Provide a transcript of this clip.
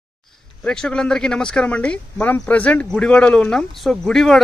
ప్రేక్షకులందరికీ నమస్కారం అండి. మనం ప్రజెంట్ గుడివాడలో ఉన్నాం. సో గుడివాడ.